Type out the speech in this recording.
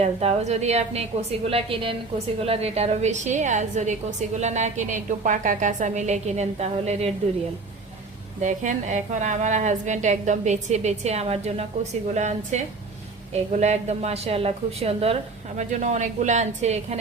তাও যদি আপনি কচিগুলা কিনেন, কচিগুলার রেট আরও বেশি। আর যদি কচিগুলা না কিনে একটু পাকা কাঁচা মিলে কিনেন তাহলে রেট 2 রিয়াল। দেখেন এখন আমার হাজব্যান্ড একদম বেছে বেছে আমার জন্য কচিগুলো আনছে। এগুলো একদম মাশাআল্লাহ খুব সুন্দর। আমার জন্য অনেকগুলো আনছে। এখানে।